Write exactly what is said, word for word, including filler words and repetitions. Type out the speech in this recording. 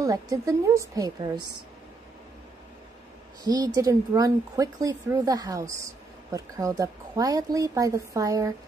Collected the newspapers. He didn't run quickly through the house, but curled up quietly by the fire.